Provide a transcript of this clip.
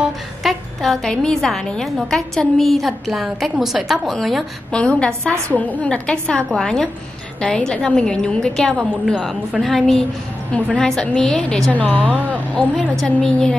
Cách cái mi giả này nhá, nó cách chân mi thật là cách một sợi tóc mọi người nhá. Mọi người không đặt sát xuống cũng không đặt cách xa quá nhá. Đấy, lại ra mình phải nhúng cái keo vào một nửa, 1/2 mi, 1/2 sợi mi ấy, để cho nó ôm hết vào chân mi như thế này.